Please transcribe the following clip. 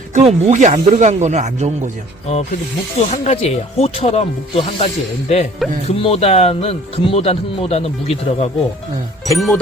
그럼 묵이 안 들어간 거는 안 좋은 거죠? 그래도 묵도 한 가지예요. 호처럼 묵도 한 가지인데 네. 금모단은 흑모단은 묵이 들어가고 네. 백모단.